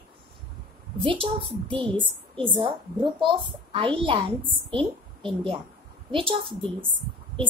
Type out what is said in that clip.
Which of these is a group of islands in India? Which of these is